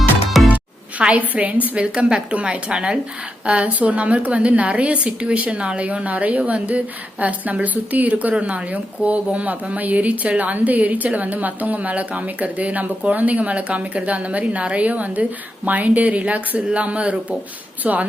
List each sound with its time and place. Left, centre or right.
0.4 s a woman's voice: right